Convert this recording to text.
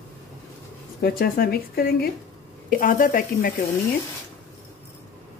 इसको अच्छा सा मिक्स करेंगे। ये आधा पैकेट मैकरोनी है।